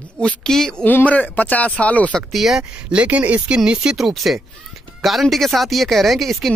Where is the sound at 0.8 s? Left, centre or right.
Left.